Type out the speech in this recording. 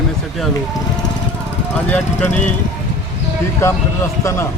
करण्यासाठी आलो होतो. आज या ठिकाणी हे काम करत असताना.